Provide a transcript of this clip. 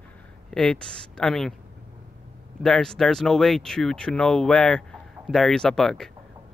It's, I mean, there's no way to know where there is a bug.